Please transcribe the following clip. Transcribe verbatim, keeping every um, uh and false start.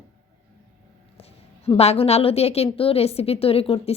বাগুন আলু দিয়ে কিন্তু রেসিপি তৈরি করতেছি।